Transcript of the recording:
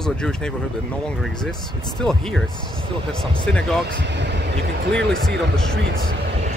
A Jewish neighborhood that no longer exists. It's still here. It still has some synagogues. You can clearly see it on the streets.